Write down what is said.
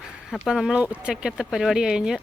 അപ്പോൾ നമ്മൾ ഉച്ചക്കത്തെ പരിപാടി കഴിഞ്ഞ്.